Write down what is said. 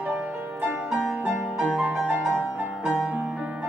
(no speech)